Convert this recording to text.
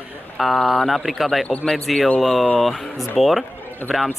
A napríklad aj obmedzil zbor v rámci